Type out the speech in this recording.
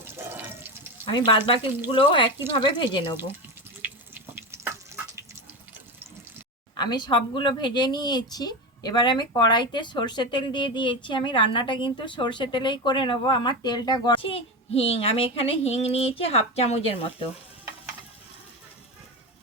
আমি বাদবাকিগুলোও একইভাবে ভেজে নেব। আমি সবগুলো ভেজে নিয়েছি। এবার আমি কড়াইতে সর্ষে তেল দিয়ে দিয়েছি। আমি রান্নাটা কিন্তু সর্ষে তেলেই করে নেবো। আমার তেলটা গরম। হিং, আমি এখানে হিং নিয়েছি হাফ চামচের মতো।